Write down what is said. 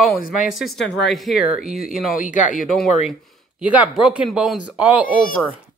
Bones. My assistant right here, you know, he got you. Don't worry. You got broken bones all over.